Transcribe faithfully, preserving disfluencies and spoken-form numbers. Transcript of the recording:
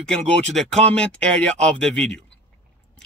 You can go to the comment area of the video.